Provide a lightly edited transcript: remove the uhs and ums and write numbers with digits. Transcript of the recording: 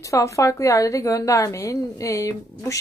Lütfen farklı yerlere göndermeyin. Bu